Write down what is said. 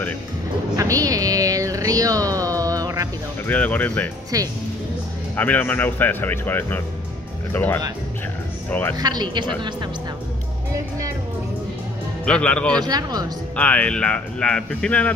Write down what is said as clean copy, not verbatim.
A mí el río rápido. El río de corriente. Sí. A mí lo que más me gusta ya sabéis cuál es, ¿no? El tobogán. O sea, tobogán. Harley, ¿qué es lo que más te ha gustado? Los largos. Los largos. Los largos. Ah, en la piscina de